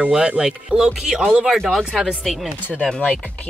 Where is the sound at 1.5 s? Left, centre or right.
Centre.